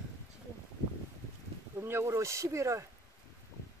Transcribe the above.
지금 음력으로 11월.